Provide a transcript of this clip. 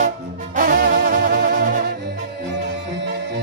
(no speech)